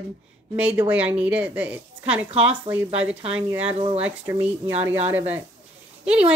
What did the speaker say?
made the way I need it, but it's kind of costly by the time you add a little extra meat and yada yada. But anyway,